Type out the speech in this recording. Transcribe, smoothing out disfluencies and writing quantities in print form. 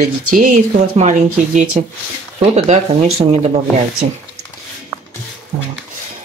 Для детей, если у вас маленькие дети, то тогда, конечно, не добавляйте. Вот.